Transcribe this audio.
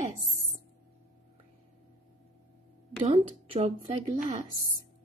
S. Don't drop the glass.